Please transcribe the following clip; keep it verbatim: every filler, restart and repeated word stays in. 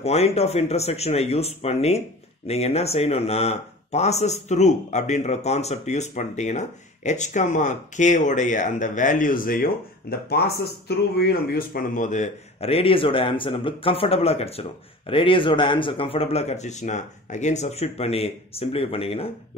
Point of இன்டர்செக்ஷனை use பண்ணி நீங்கள் என்ன செய்யணும்னா பாசஸ் த்ரூ அப்படின்ற கான்செப்ட் யூஸ் பண்ணிட்டீங்கன்னா H comma K உடைய அந்த வேல்யூஸையும் அந்த பாசஸ் த்ரூவையும் நம்ம யூஸ் பண்ணும்போது ரேடியஸோட ஆன்சர் நம்மளுக்கு கம்ஃபர்டபுளாக கிடைச்சிடும். ரேடியஸோட ஆன்சர் கம்ஃபர்டபுளாக கிடைச்சிச்சுன்னா அகைன் சப்ஸ்டியூட் பண்ணி சிம்பிளிஃபை பண்ணீங்கன்னா.